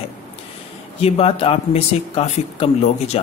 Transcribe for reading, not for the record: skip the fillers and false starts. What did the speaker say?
ये बात आप में से काफ़ी कम लोग ही जानते।